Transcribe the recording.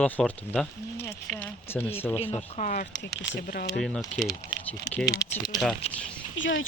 Селафортом, да? Ні, це Це не такий Селафорт. Прінокарт, якийсь я брала. Прінокейт, чи Кейт, Да, це дуже- чи Карт. Йой,